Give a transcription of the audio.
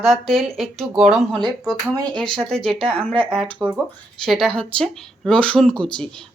সাদা তেল একটু গরম হলে প্রথমেই এর সাথে যেটা আমরা অ্যাড করব সেটা হচ্ছে রসুন কুচি।